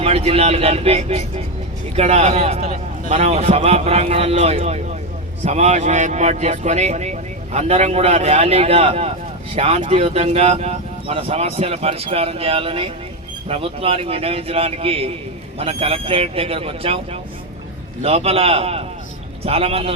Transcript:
ఉమ్మడి జిల్లాలు కలిపి ఇక్కడ మనం సభా ప్రాంగణంలో సమావేశం ఏర్పాటు చేసుకొని అందరం కూడా ర్యాలీగా శాంతియుతంగా మన సమస్యల పరిష్కారం చేయాలని ప్రభుత్వానికి విన్నవించడానికి మన కలెక్టరేట్ దగ్గరకు వచ్చాం. లోపల చాలామంది.